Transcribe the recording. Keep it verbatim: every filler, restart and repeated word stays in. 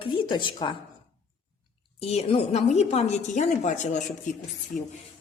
Квіточка. І, ну, на моїй пам'яті я не бачила, щоб фікус цвів.